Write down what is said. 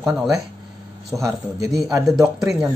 Oleh Soeharto. Jadi ada doktrin yang